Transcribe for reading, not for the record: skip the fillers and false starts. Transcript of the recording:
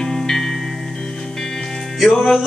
Your